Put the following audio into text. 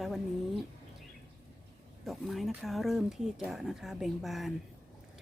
วันนี้ ดอกไม้นะคะ เริ่มที่จะนะคะเบ่งบาน